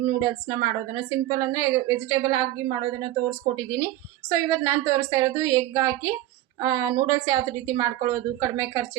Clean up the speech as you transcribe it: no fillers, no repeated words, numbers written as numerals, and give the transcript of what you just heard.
ನೂಡಲ್ಸ್ನ ಮಾಡೋದನ್ನು ಸಿಂಪಲ್ ಅಂದರೆ ವೆಜಿಟೇಬಲ್ ಹಾಕಿ ಮಾಡೋದನ್ನು ತೋರಿಸ್ಕೊಟ್ಟಿದ್ದೀನಿ. ಸೊ ಇವತ್ತು ನಾನು ತೋರಿಸ್ತಾ ಇರೋದು ಎಗ್ ಹಾಕಿ ನೂಡಲ್ಸ್ ಯಾವ ರೀತಿ ಮಾಡ್ಕೊಳ್ಳೋದು ಕಡಿಮೆ ಖರ್ಚು.